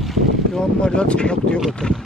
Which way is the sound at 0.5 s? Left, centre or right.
Left.